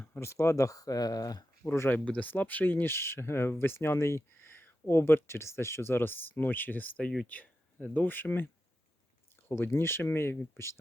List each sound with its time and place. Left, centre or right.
0.0 s speech: left
1.6 s speech: left
1.9 s speech: left
9.5 s speech: left